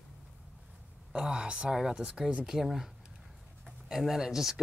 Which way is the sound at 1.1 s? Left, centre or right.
Centre.